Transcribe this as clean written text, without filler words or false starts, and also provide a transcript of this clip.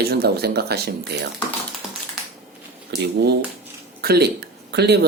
해준다고 생각하시면 돼요. 그리고 클립은.